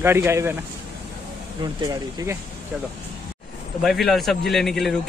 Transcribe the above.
गाड़ी गायब है ना, ढूंढते गाड़ी, ठीक है चलो। तो भाई फिलहाल सब्जी लेने के लिए रुके।